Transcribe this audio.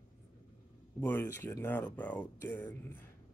Word is getting out about, then.